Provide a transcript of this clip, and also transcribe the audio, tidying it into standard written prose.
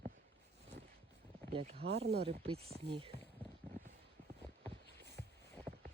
Як гарно рипить сніг.